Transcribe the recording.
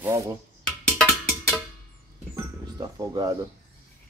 Válvula está folgada.